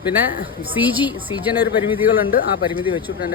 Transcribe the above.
പിന്നെ CGന് ഒരു പരിമിതികളുണ്ട്. ആ പരിമിതി വെച്ചിട്ട് തന്നെ.